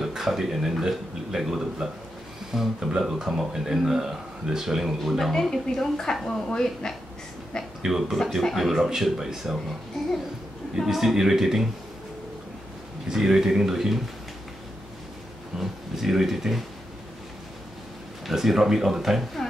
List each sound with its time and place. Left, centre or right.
0.0 s speech: centre
5.3 s a woman's voice: centre
7.8 s speech: centre
8.4 s speech: centre
9.9 s a sound: centre
10.9 s speech: centre
13.1 s speech: centre
15.5 s a sound: centre
18.2 s speech: centre